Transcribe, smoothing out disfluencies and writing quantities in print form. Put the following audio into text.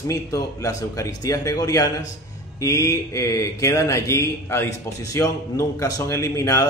Transmito las Eucaristías gregorianas y quedan allí a disposición, nunca son eliminadas.